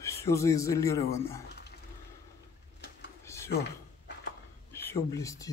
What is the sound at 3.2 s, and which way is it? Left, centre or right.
Typing, centre.